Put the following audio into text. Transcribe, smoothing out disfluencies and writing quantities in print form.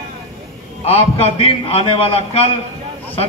आपका दिन आने वाला कल।